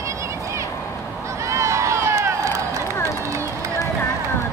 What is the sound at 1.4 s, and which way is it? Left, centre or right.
Crowd, right.